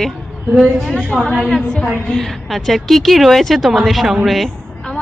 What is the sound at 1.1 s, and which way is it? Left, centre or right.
A woman's voice, centre.